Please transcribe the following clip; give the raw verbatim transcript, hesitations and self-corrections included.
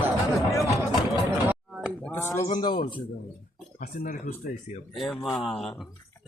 একটা স্লোগান দেওয়া হচ্ছে, হাসিনারে খুঁজতে আইছি। এ মা।